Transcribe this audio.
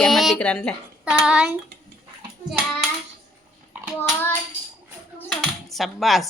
અમારા દીકરાને લે. 3, 4, 5. શાબાશ.